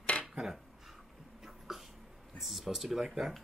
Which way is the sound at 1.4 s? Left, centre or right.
Centre.